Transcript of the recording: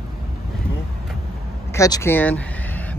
Catch can.